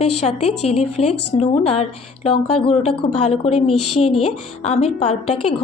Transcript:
সাথে chilli flakes, নুন আর লঙ্কার গুঁড়োটা খুব ভালো করে মিশিয়ে নিয়ে আমের পাল্পটাকে।